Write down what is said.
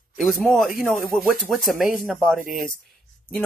It was more, you know, what's amazing about it is, you know,